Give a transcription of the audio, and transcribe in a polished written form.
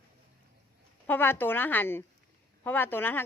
เพราะว่าตัวนั้นหัน